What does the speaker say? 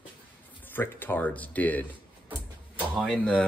Fricktards did. Behind the